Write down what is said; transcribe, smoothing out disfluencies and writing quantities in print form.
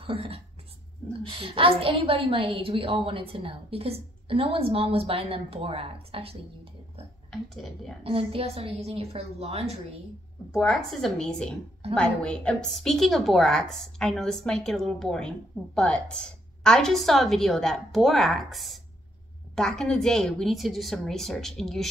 Borax. No, she didn't. Ask anybody my age. We all wanted to know because no one's mom was buying them borax. Actually, you did, but I did, yes. And then Thea started using it for laundry. Borax is amazing, by the way. Speaking of borax, I know this might get a little boring, but I just saw a video that borax, back in the day, we need to do some research, and you